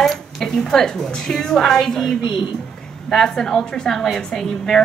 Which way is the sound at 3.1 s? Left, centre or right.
Centre.